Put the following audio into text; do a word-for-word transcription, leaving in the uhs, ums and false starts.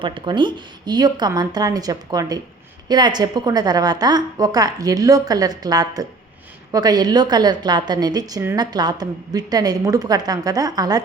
పట్టుకొని ఈ యొక్క మంత్రాన్ని చెప్పుకోండి. ఇలా చెప్పుకున్న తర్వాత ఒక yellow colour cloth ఒక yellow colour cloth అనేది చిన్న క్లాత్ బిట్ అనేది ముడుపు కడతాం కదా, అలా.